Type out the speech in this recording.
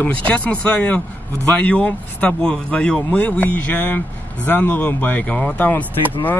Сейчас мы с вами вдвоем, с тобой вдвоем, мы выезжаем за новым байком. А вот там он стоит у нас.